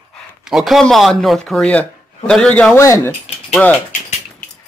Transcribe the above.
Oh, come on, North Korea. I thought you were gonna win. Bruh.